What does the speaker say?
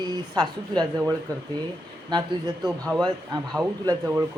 सासू तुला जवळ करते ना तुझा तो भाऊ तुला जवळ.